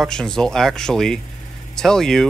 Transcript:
Instructions, they'll actually tell you.